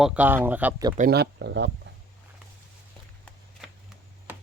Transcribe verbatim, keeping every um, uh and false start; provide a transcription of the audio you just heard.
กลางนะครับ จะไปนัดนะครับ